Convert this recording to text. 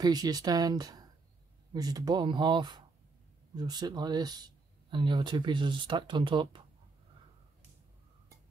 Piece of your stand, which is the bottom half, which will sit like this, and the other two pieces are stacked on top.